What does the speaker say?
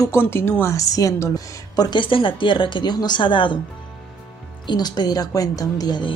Tú continúa haciéndolo, porque esta es la tierra que Dios nos ha dado y nos pedirá cuenta un día de